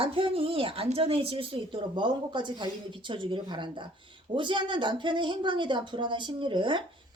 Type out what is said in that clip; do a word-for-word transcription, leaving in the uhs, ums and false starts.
남편이 안전해질 수 있도록 먼 곳까지 달리며 비춰주기를 바란다. 오지 않는 남편의 행방에 대한 불안한 심리를.